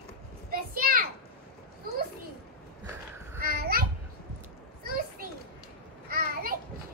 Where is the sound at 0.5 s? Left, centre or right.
Right.